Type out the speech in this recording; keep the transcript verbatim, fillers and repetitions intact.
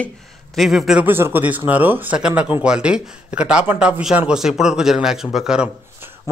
Three fifty rupees వరకు తీసుకున్నారు second రకం క్వాలిటీ. ఇక top and top విషయానికి వస్తే ఇప్పటివరకు జరిగిన ఆక్షన్ ప్రకారం.